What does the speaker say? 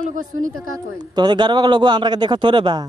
लोग सुनी तो का कोई? तो गरबा के लोग हमरा के देखत थोड़े बा।